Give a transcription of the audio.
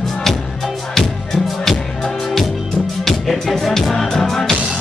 Empieza cada mañana.